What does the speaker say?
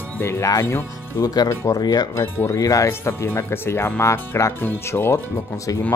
del año. Tuve que recurrir a esta tienda que se llama Kraken Shop. Lo conseguí más.